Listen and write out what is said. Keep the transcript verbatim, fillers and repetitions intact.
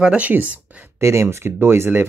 a x. Teremos que dois elevado